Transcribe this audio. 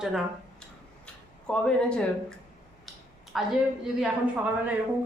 না, কবে এনেছে? আজকে যদি এখন সকালবেলা এরকম।